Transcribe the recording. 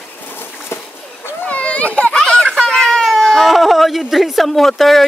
Oh, you drink some water.